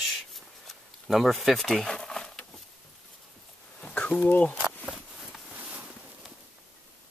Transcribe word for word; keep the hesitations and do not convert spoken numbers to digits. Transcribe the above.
Number fifty. Cool.